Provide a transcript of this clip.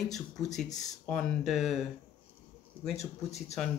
To put it on the, we're going to put it on.